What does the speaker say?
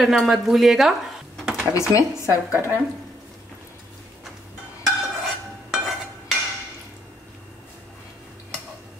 करना मत भूलिएगा। अब इसमें सर्व कर रहे हैं।